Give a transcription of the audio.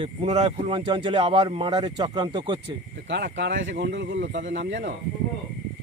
পুনরায় ফুলমাঞ্চা অঞ্চলে আবার মার্ডারের চক্রান্ত করছে। কারা কারা এসে গন্ডগোল করলো তাদের নাম জানো?